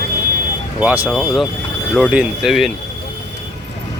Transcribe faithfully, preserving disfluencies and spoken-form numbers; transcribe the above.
વાસણો જો લોઢીને તવીન.